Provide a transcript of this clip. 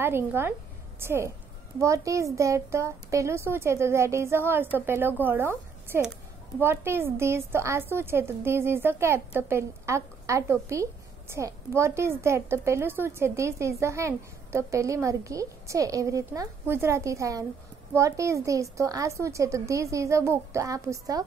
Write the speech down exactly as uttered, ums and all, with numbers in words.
રીંગણ છે. What is that? તો પેલું શું છે? તો That is a horse. તો પેલો ઘોડો છે. What is this? તો આ શું છે? તો This is a cap. તો આ આ ટોપી છે. What is that? તો પેલું શું છે? This is a hen. તો પેલી મરઘી છે. એવી રીતના ગુજરાતી થાય આનું. What is this? તો આ શું છે? તો This is a book. તો આ પુસ્તક.